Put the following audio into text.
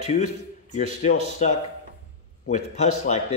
Tooth, you're still stuck with pus like this.